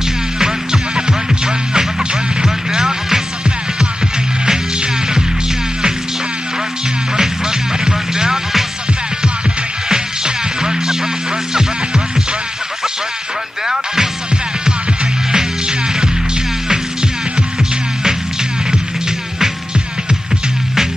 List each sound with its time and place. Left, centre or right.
0.4 s music: right
7.2 s music: right
9.8 s music: right
15.3 s music: right